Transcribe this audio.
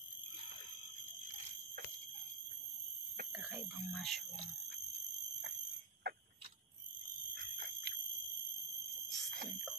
Kakaibang mushroom. Stink.